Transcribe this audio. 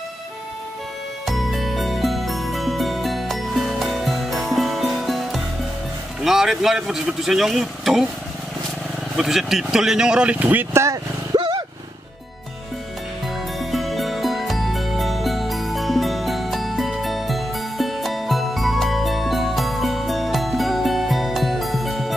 Ngarit-ngarit wedhus-wedhuse nyong utuh. Wedhuse didol ya nyong ora oleh duwite.